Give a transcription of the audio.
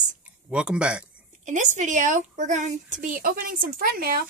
Welcome back. In this video, we're going to be opening some friend mail.